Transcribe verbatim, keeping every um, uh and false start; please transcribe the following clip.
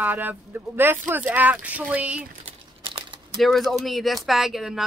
Out of this was actually, there was only this bag and another.